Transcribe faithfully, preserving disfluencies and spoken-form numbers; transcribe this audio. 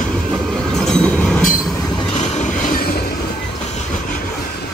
(no speech)